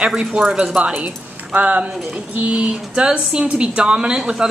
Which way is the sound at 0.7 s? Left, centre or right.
Right.